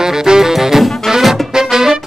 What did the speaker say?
(no speech)